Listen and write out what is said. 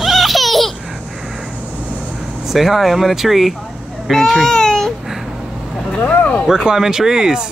Say hi, I'm in a tree. You're in a tree. Hello. We're climbing trees.